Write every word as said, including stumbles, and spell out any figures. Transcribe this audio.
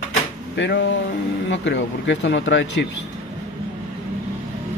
Pero no creo, porque esto no trae chips.